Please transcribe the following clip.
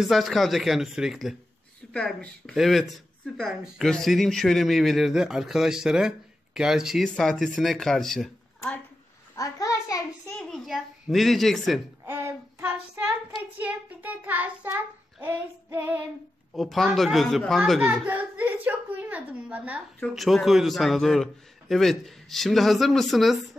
Aç kalacak yani sürekli. Süpermiş. Evet. Süpermiş yani. Göstereyim şöyle meyveleri de arkadaşlara, gerçeği sahtesine karşı. Arkadaşlar bir şey diyeceğim. Ne diyeceksin? Tavşan taçı bir de tavşan O panda gözü, panda gözü. Gözlüğü çok uymadım bana. Çok Çok güzel oldu uydu sana bence. doğru. Evet. Şimdi hazır mısınız?